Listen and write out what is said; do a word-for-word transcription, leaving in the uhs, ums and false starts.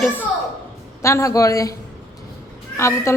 তানহা ঘরে আবু।